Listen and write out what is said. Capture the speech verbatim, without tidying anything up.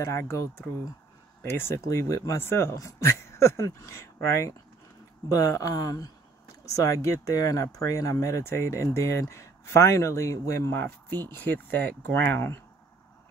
I go through basically with myself, right? But, um, so I get there and I pray and I meditate. And then finally, when my feet hit that ground,